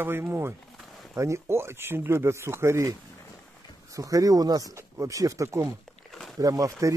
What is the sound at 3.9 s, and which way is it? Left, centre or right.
Speech, right.